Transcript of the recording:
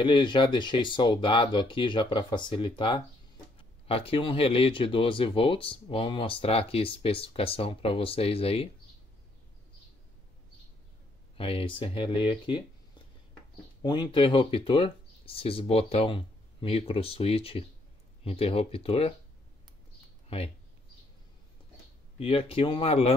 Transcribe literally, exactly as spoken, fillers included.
Ele já deixei soldado aqui já para facilitar. Aqui um relé de doze volts, vou mostrar aqui a especificação para vocês aí. Aí esse relé aqui. Um interruptor, esses botão micro switch interruptor. Aí. E aqui uma lâmpada.